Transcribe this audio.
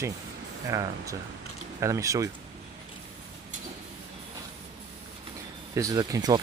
And let me show you. This is the control.